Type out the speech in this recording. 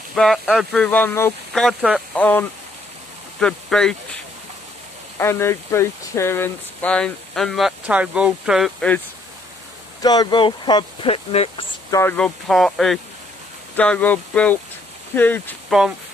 Where everyone will gather on the beach, any beach here in Spain, and what they will do is they will have picnics, they will party, they will build huge bonfires.